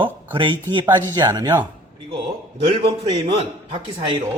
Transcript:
Grating이 빠지지 않으며, 그리고 넓은 프레임은 바퀴 사이로